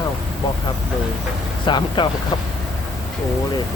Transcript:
บอกครับ เบอร์39ครับ โอ้เลข